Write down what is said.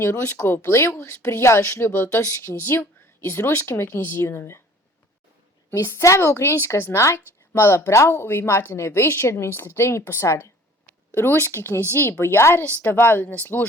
Руського впливу сприяли шлюби литовських князів із руськими князівнами. Місцева українська знать мала право обіймати найвищі адміністративні посади. Руські князі і бояри ставали на службу.